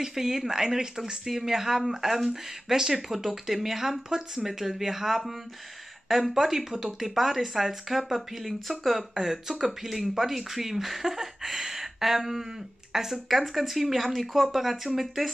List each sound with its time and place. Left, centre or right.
0.0 s speech: centre
4.5 s speech: centre
6.3 s speech: centre
13.3 s speech: centre